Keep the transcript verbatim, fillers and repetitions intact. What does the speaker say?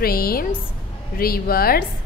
Streams, rivers.